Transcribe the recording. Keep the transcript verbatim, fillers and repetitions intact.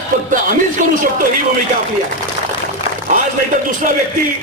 फक्त आम्हीच करू शकतो, ही भूमिका आपली आहे. आज नाही तर दुसरा व्यक्ती.